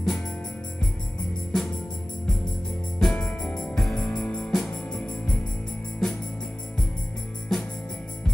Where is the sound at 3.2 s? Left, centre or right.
Centre.